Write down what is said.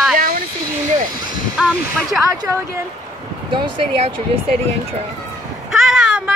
Yeah, I want to see if you can do it. What's your outro again? Don't say the outro, just say the intro. Hello, my